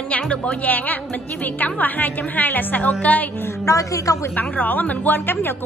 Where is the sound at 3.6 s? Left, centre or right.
Left.